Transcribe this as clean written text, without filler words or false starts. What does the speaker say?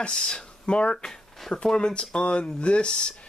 Gas mark performance on this.